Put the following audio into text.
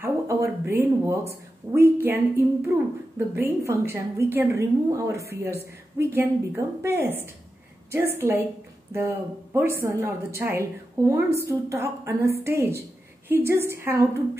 How our brain works, we can improve the brain function, we can remove our fears, we can become best. Just like the person or the child who wants to talk on a stage, he just have to